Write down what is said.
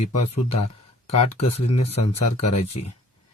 दीपासुद्धा काटकसरीने संसार करायची.